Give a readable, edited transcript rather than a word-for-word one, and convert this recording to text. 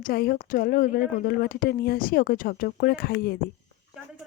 যাই হোক, চলো এবারে গোদল বাটিটা নিয়ে আসি, ওকে ঝপঝপ করে খাইয়ে দিই।